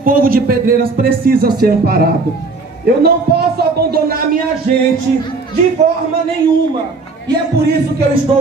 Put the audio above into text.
O povo de Pedreiras precisa ser amparado. Eu não posso abandonar minha gente de forma nenhuma. E é por isso que eu estou